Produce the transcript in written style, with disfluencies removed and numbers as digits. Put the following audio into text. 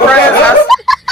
Brian.